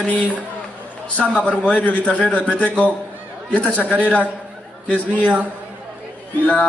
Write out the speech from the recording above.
Mi samba para un bohemio guitarrero de Peteco, y esta chacarera que es mía y la